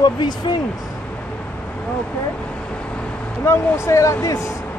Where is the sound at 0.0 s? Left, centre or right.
Left.